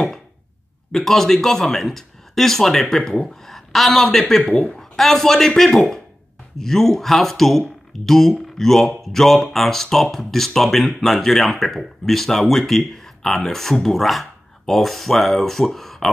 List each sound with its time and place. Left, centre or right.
0.9 s speech: centre
4.4 s speech: left
4.7 s speech: centre